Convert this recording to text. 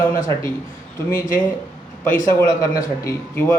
मिळवण्यासाठी तुम्ही जे पैसा गोळा करण्यासाठी किंवा.